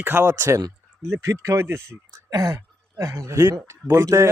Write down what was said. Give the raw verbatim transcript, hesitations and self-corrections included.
খাওয়াচ্ছেন? Fit খাওয়াইতেছি। Fit বলতে?